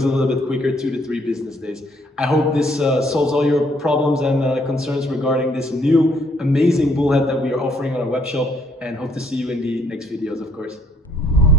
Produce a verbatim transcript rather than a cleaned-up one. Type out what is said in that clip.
A little bit quicker, two to three business days. I hope this uh, solves all your problems and uh, concerns regarding this new amazing bullhead that we are offering on our web shop, and hope to see you in the next videos, of course.